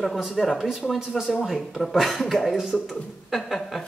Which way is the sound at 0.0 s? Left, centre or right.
Centre.